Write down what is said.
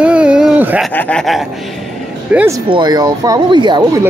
This boy on fire. What we got? What we looking?